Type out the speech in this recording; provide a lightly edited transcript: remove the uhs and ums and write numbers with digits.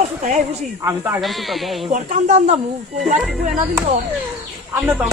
সুতাই I বসি। আমি তো আগার সুতা দেয়। তোর কান্দা আন্দা মু কো বাকি কই না দিল। আপনি তো।